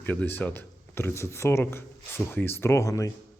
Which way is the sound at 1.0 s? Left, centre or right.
Left.